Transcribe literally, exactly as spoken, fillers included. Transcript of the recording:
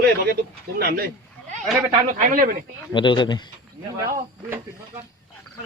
เลยบอกแกตุ้มน้ำเลย ไปเลยไปตามรถไถมาเลยไปนี่ มาดูครับนี่ เดี๋ยว